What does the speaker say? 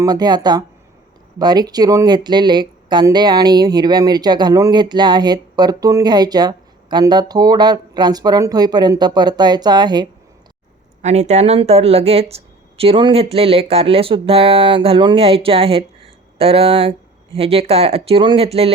मध्ये आता बारीक चिरून घेतलेले कांदे आणि हिरव्या मिरच्या घालून घेतल्या आहेत. परतून घ्यायच्या. कांदा थोडा ट्रान्सपरंट होईपर्यंत परतायचा आहे आणि त्यानंतर लगेच चिरून घेतलेले कारलेसुद्धा घालून घ्यायचे आहेत. तर हे जे चिरून घेतलेले.